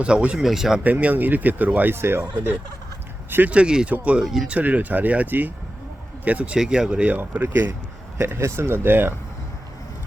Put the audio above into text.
50명씩 한 100명 이렇게 들어와 있어요. 근데 실적이 좋고 일 처리를 잘해야지 계속 재계약을 해요. 그렇게 했었는데.